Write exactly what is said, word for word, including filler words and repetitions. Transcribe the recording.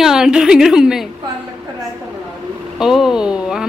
Drawing room में। पालक का रायता बना रही हूँ। ओ।